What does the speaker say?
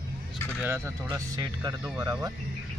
इसको ज़रा सा थोड़ा सेट कर दो बराबर।